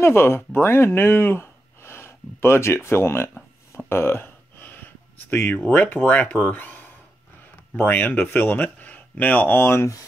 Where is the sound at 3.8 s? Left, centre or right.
Left.